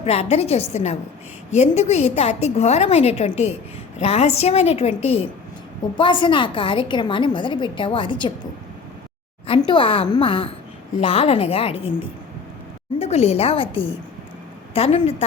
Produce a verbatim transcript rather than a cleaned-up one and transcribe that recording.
ప్రార్థన చేస్తున్నావు? ఎందుకు ఇంత అతి ఘోరమైనటువంటి రహస్యమైనటువంటి ఉపాసనా కార్యక్రమాన్ని మొదలుపెట్టావో అది చెప్పు అంటూ ఆ అమ్మ లాలనగా అడిగింది. అందుకు లీలావతి తనను.